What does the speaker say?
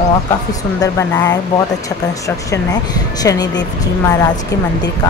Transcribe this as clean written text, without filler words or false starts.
और काफ़ी सुंदर बना है, बहुत अच्छा कंस्ट्रक्शन है शनिदेव जी महाराज के मंदिर का।